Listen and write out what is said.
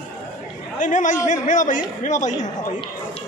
नहीं मैम आइए, मैम आप आइए, मैम आप आइए, आप आइए।